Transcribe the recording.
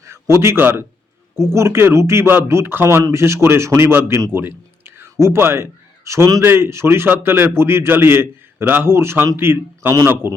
প্রতিকার: কুকুরকে রুটি বা দুধ খাওয়ান, বিশেষ করে শনিবার দিন করে। উপায়: সন্ধেয় সরিষার তেলের প্রদীপ জ্বালিয়ে রাহুর শান্তির কামনা করুন।